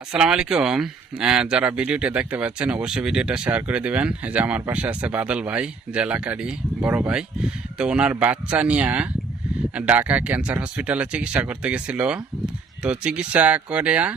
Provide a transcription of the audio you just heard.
আসসালামু আলাইকুম। যারা ভিডিওটা দেখতে পাচ্ছেন অবশ্যই ভিডিওটা শেয়ার করে দিবেন। এই যে আমার পাশে আছে বাদল ভাই, জেলাকারি বড় ভাই। তো ওনার বাচ্চা নিয়ে ঢাকা ক্যান্সার হসপিটালে চিকিৎসা করতে গেছিল। তো চিকিৎসা করে।